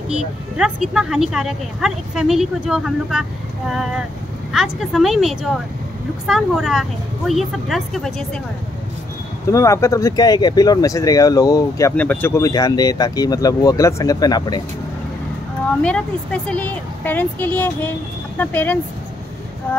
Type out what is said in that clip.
कि ड्रग्स कितना हानिकारक है हर एक फैमिली को। जो हम लोग का आज के समय में जो नुकसान हो रहा है, वो ये सब ड्रग्स के वजह से हो रहा है। तो मैम, आपका तरफ से क्या एक अपील और मैसेज रहेगा लोगों को कि अपने बच्चों को भी ध्यान दें ताकि मतलब वो गलत संगत में ना पड़े? मेरा तो स्पेशली पेरेंट्स के लिए है, अपना पेरेंट्स।